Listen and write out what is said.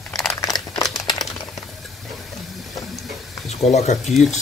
Vocês colocam aqui.